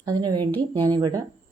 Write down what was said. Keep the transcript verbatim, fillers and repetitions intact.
അതിനുവേണ്ടി ഞാനിവിടെ